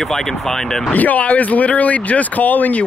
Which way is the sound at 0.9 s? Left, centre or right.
Left.